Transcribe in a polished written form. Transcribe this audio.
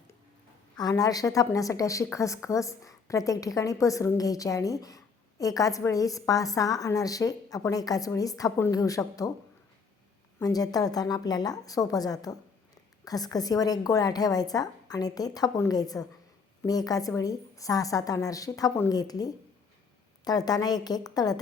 अनारसे थापण्यासाठी अशी खसखस प्रत्येक ठिकाणी पसरून घ्यायची आणि एकाच वेळेस 5-6 अनारसे आपण एकाच वेळेस थापून घेऊ शकतो, म्हणजे तळताना आपल्याला सोपं जातं. खसखसीवर एक गोळा ठेवायचा आणि ते थापून घ्यायचं. मी एकाच वेळी 6-7 अनारसे थापून घेतली. तळताना एक एक तळत.